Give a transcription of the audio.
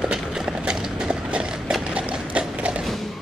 (no speech)